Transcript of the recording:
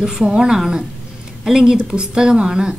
ഇത് ഫോണാണ്, അല്ലെങ്കിൽ ഇത് പുസ്തകമാണ്.